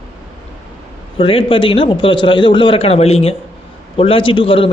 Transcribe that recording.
Rate பார்த்தீங்கன்னா 30 லட்ச ரூபா. இது உள்ள வரக்கான வழிங்க. பொள்ளாச்சி டு கரூர்.